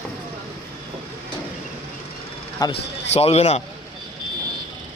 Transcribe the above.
আর চলবে না।